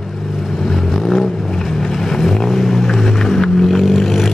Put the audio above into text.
(no speech)